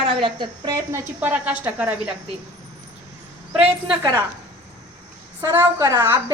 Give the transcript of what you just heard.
करावे लागतात, प्रयत्नाची पराकाष्ठा करावी लागते. प्रयत्न करा, सराव करा, अभ्यास.